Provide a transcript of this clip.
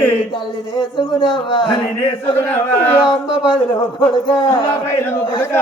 తల్లి నేసుకున్నావా? అమ్మ బదులు కొడుక.